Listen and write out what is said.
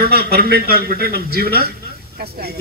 Permanent ಆಗ್ಬಿಟ್ರೆ ನಮ್ಮ ಜೀವನ.